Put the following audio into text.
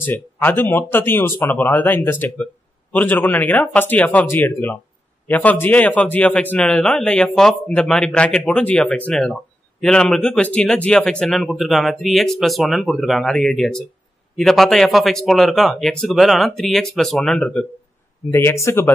அது மொத்தத்தையும் யூஸ் பண்ண போறோம். அதுதான் இந்த ஸ்டெப். புரிஞ்சிருக்கும்னு நினைக்கிறேன். First F of G எடுத்துக்கலாம். F of G F of G of எக்ஸ்னு எழுதலாம், இல்ல எஃப் ஆஃப் இந்த மாதிரி பிராக்கெட் போட்டு ஜி ஆஃப் எக்ஸ்னு எழுதலாம். இதுல நம்மளுக்கு கொஸ்டின்ல G of X என்னன்னு கொடுத்துருக்காங்க, 3x plus 1 கொடுத்துருக்காங்க. அதை எழுதியாச்சு. இதை பார்த்தா F of X போல இருக்கா? எக்ஸுக்கு பதில் ஆனா 3x plus 1 இருக்கு. இந்த எக்ஸுக்கு